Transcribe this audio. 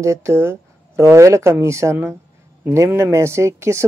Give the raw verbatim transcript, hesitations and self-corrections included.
Royal commission निम्न में से किस।